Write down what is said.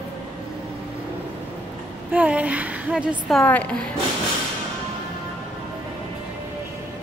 But I just thought